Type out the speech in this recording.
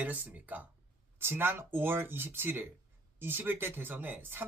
내렸습니까? 지난 5월 27일 21대 대선에